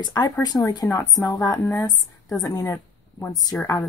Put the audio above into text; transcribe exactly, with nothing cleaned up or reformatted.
I personally cannot smell that in this. Doesn't mean it once you're out of